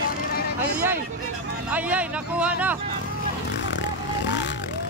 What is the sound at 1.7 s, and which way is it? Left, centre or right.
Speech, centre.